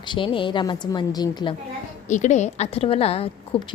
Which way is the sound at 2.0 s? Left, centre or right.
Left.